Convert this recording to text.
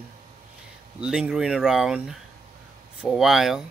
lingering around for a while.